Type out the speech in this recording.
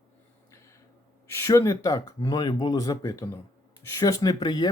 Що не так, мною було запитано? Щось неприємне?